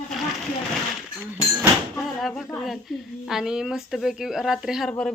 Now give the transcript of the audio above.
झाला, भाकरी झाली. आणि मस्तपैकी रात्री हरभरा.